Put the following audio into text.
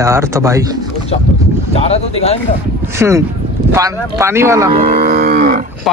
यार तबाही। चारा तो दिखाएंगे। पानी वाला।